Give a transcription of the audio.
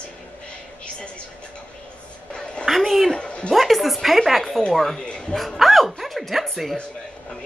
He says he's with the police. I mean, what is this payback for? Oh, Patrick Dempsey.